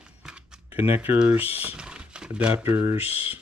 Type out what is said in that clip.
Connectors, adapters.